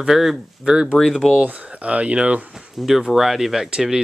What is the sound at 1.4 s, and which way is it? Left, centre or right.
Speech, right.